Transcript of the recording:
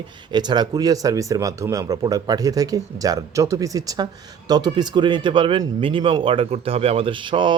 এছাড়া কুরিয়ার সার্ভিসের মাধ্যমে আমরা প্রোডাক্ট পাঠিয়ে থাকি। যার যত পিস ইচ্ছা তত পিস করে নিতে পারবেন। মিনিমাম অর্ডার করতে হবে আমাদের সব।